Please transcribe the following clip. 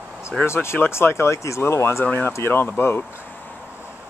So here's what she looks like. I like these little ones. I don't even have to get on the boat.